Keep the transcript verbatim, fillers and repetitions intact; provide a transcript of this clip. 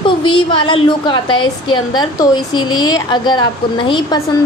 We वाला look आता है इसके अंदर, तो इसीलिए अगर आपको नहीं पसंद।